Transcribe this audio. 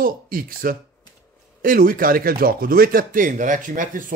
X e lui carica il gioco. Dovete attendere, ci mette il suo.